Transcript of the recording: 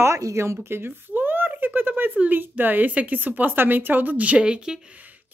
Ó, e é um buquê de flor, que coisa mais linda. Esse aqui supostamente é o do Jake.